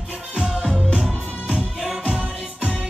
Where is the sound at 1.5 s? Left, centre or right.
Centre.